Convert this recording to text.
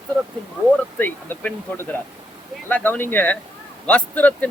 வஸ்திரத்தின் ஓரத்தை அந்த பெண் தொடுகிறார். நல்லா கவனிங்க, வஸ்திரத்தின்.